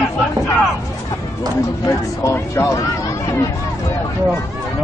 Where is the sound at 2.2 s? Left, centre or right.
Left.